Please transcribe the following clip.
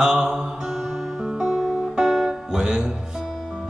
With.